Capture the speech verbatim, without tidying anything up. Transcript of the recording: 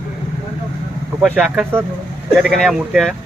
खूप अशी आकर्षक या ठिकाणी या मूर्त्या.